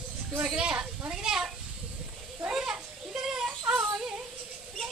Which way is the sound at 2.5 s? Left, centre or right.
Centre.